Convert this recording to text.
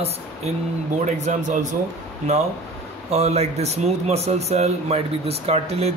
In board exams also now, like the smooth muscle cell, might be this cartilage.